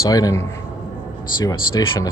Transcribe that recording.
Site and see what station.